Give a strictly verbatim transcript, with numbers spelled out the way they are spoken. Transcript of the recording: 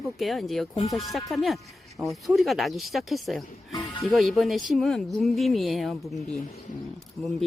볼게요. 이제 여기 공사 시작하면 어, 소리가 나기 시작했어요. 이거 이번에 심은 문빔이에요. 문빔. 음, 문빔.